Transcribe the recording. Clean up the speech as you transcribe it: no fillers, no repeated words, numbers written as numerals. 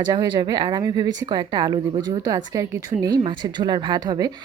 ভাজা হয়ে যাবে। আর আমি ভেবেছি কয়েকটা আলু দিব, যেহেতু আজকে আর কিছু নেই, মাছের ঝোল আর ভাত হবে।